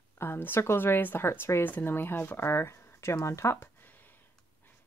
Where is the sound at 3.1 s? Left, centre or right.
Left.